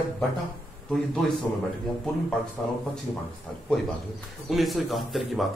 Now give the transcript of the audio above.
बटा तो ये दो हिस्सों में बट गया, पूर्वी पाकिस्तान और पश्चिमी पाकिस्तान। कोई बात नहीं, 1971 की बात।